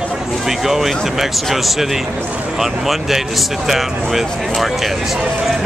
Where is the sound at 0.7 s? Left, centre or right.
Centre.